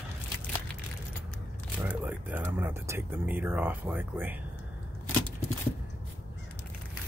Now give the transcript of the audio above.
Right like that. I'm gonna have to take the meter off likely.